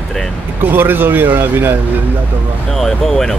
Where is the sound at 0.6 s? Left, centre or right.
Right.